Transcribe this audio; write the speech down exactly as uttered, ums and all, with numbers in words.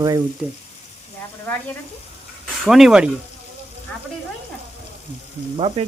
વાવ્યું તે. એટલે આપણે વાડીએ નથી. કોની વાડીએ? આપણે જ હોય ને. બાપે.